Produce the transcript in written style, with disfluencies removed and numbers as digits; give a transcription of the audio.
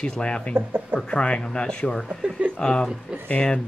She's laughing or crying, I'm not sure. And